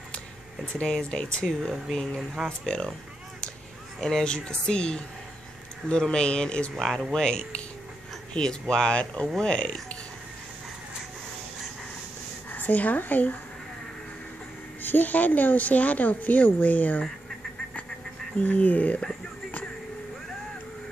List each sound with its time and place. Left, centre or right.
0.7 s speech: centre
4.0 s speech: centre
6.9 s speech: centre
7.2 s speech: centre
12.4 s speech: left
14.8 s speech: left
18.4 s speech: left